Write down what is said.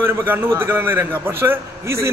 വരുമ്പോൾ കണ്ണു പൊത്തിക്കളയുന്ന രംഗം. പക്ഷേ ഈ